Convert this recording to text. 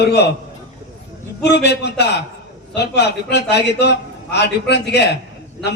ಇಬ್ಬರು ಬೇಕು ಅಂತ ಸ್ವಲ್ಪ ಡಿಫ್ರೆನ್ಸ್ ಆಗಿತ್ತು. ಆ ಡಿಫ್ರೆನ್ಸ್ಗೆ ನಮ್ಮ.